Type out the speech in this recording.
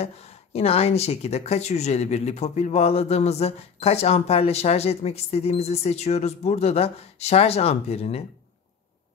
Yine aynı şekilde kaç hücreli bir lipopil bağladığımızı, kaç amperle şarj etmek istediğimizi seçiyoruz. Burada da şarj amperini